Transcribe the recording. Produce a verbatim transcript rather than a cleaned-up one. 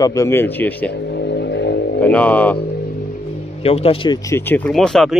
Blămelcii ăștia. Că n-a... Ia uitați ce, ce, ce frumos a prins.